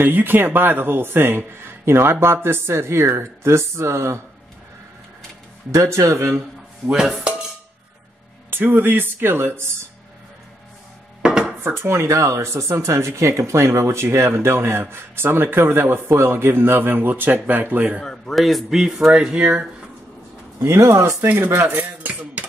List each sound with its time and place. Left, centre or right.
0.0 s a man's voice: right
5.7 s speech: right
6.9 s a man's voice: centre
8.5 s a man's voice: right
11.2 s dishes: centre
11.9 s a man's voice: right
18.0 s a sound: centre
18.3 s a man's voice: centre
20.8 s speech: right
21.6 s cutlery: right